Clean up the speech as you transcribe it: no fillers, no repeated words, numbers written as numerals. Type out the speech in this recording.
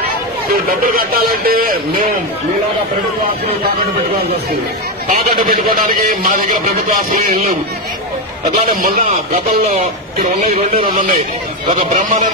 డబ్బులు కట్టాలంటే మేము మీలాగా ప్రభుత్వ ఆస్తులు తాకట్టు పెట్టుకోవాల్సి వస్తుంది. తాకట్టు పెట్టుకోవడానికి మా దగ్గర ప్రభుత్వ ఆస్తులు ఏం లేవు. అట్లానే మొన్న గతంలో ఇక్కడ ఉన్నాయి రెండే రెండు ఉన్నాయి. ఒక బ్రహ్మానంద.